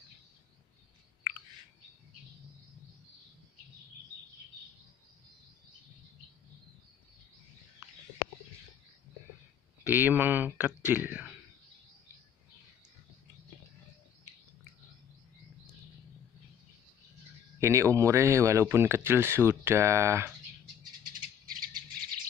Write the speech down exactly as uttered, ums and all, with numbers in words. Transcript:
Kimeng kecil. Ini umurnya walaupun kecil sudah.